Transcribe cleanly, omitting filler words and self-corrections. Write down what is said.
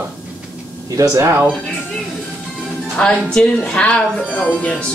He does now. I didn't have... Oh, yes.